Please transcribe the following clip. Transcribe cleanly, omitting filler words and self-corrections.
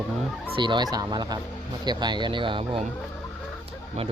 ผม403มาแล้วครับ มาเก็บไข่กันดีกว่าครับผม มาดู